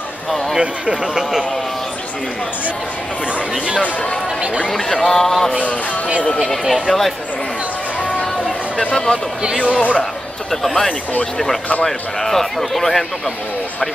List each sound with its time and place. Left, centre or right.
0.6 s speech: right
3.8 s speech: left
5.0 s a man's voice: centre
6.9 s speech: centre
8.7 s speech: centre
9.4 s speech: right
9.8 s speech: left
10.5 s a man's voice: centre